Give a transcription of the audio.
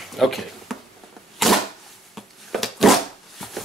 Okay.